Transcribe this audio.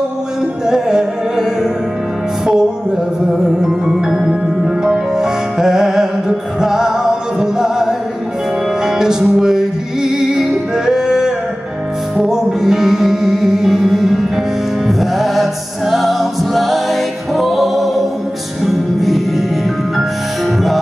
Going there forever, and a crown of life is waiting there for me. That sounds like home to me.